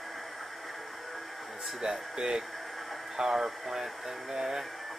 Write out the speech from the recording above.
You can see that big power plant thing there.